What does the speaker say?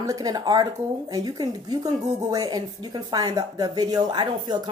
Looking at an article, and you can Google it and you can find the video. I don't feel